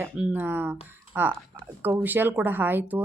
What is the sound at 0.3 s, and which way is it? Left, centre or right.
Speech, right.